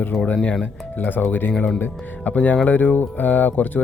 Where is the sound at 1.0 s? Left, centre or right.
Left.